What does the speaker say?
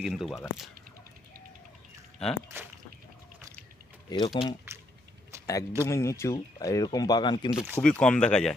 কিন্তু বাগানটা, হ্যাঁ, এরকম একদমই নিচু, আর এরকম বাগান কিন্তু খুবই কম দেখা যায়।